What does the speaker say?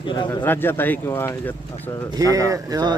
राज्यात आहे किंवा ह्याच्यात असं हे सांगा.